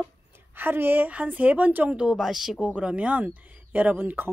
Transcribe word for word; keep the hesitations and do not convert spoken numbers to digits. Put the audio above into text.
하루에 한 세 번 정도 마시고 그러면 여러분 건강.